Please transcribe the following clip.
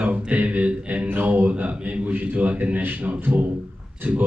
David and Noel that maybe we should do like a national tour to go.